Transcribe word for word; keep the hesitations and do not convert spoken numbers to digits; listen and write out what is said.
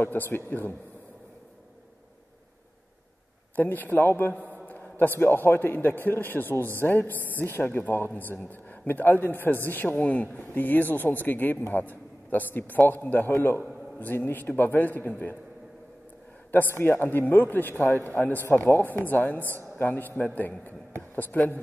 Dass wir irren. Denn ich glaube, dass wir auch heute in der Kirche so selbstsicher geworden sind, mit all den Versicherungen, die Jesus uns gegeben hat, dass die Pforten der Hölle sie nicht überwältigen werden, dass wir an die Möglichkeit eines Verworfenseins gar nicht mehr denken. Das blenden